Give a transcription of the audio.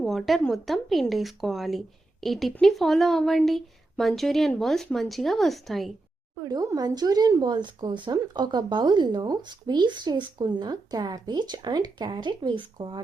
Water మొత్తం పిండేసుకోవాలి. ఈ టిప్ని follow అవ్వండి, మంచూరియన్ బాల్స్ మంచిగా వస్తాయి. ఇప్పుడు మంచూరియన్ బాల్స్ కోసం ఒక బౌల్లో స్క్వీజ్ చేసుకున్న cabbage and carrot వేసుకోవాలి.